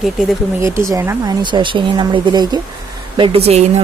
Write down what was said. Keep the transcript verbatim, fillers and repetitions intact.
ഇത് ഫ്യൂമിഗേറ്റ് ചെയ്യണം. അതിനുശേഷം ഇനി നമ്മൾ ഇതിലേക്ക് ബെഡ് ചെയ്യുന്നു.